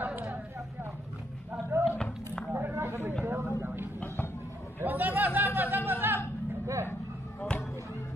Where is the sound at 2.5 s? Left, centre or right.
Right.